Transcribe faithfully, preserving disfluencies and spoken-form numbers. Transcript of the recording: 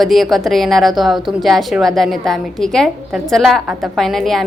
कधी एकत्र येणार आहोत आहोत तुमच्या आशीर्वादाने तर आम्ही, ठीक आहे. तर चला, आता फायनली आम्ही.